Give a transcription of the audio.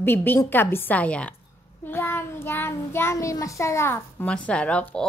Bibingka Bisaya. Yum, yum, yummy, masarap. Masarap.